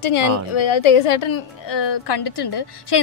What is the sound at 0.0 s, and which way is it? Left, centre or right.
A woman's voice, left.